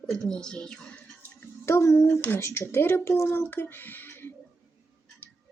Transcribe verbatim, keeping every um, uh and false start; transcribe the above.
Однією. Тому у нас чотири помилки.